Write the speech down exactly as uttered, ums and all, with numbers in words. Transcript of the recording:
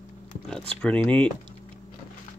That's pretty neat.